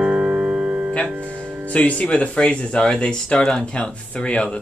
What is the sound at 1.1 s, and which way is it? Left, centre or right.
Music, right.